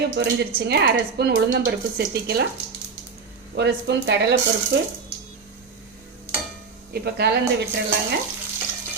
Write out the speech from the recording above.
பொரிஞ்சிருச்சுங்க. அரை ஸ்பூன் உளுந்தம்பருப்பு சேர்த்திக்கலாம். ஒரு ஸ்பூன் கடலைப்பருப்பு. இப்போ கலந்து விட்டுறலாங்க.